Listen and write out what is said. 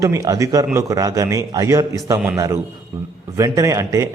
కూటమి అధికారంలోకి రాగానే ఐఆర్ ఇస్తామన్నారు. వెంటనే అంటే.